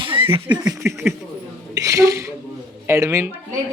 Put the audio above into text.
Admin.